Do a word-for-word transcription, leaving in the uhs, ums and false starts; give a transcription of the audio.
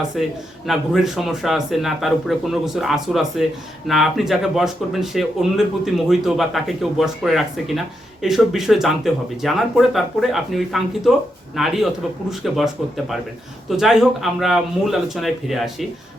আছে, না গ্রহের সমস্যা আছে, না তার উপরে কোনো কিছুর আসর আছে, না আপনি যাকে বশ করবেন সে অন্যের প্রতি মোহিত বা তাকে কেউ বশ করে রাখছে কিনা, এইসব বিষয়ে জানতে হবে। জানার পরে তারপরে আপনি ওই কাঙ্ক্ষিত নারী অথবা পুরুষকে বশ করতে পারবেন। তো যাই হোক, আমরা মূল আলোচনায় ফিরে আসি।